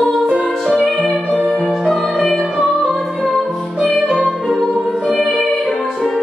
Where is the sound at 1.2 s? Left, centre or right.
Left.